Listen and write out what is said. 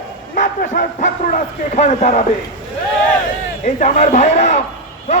মাদ্রাসার ছাত্ররা আজকে এখানে দাঁড়াবে। এই যে আমার ভাইরা।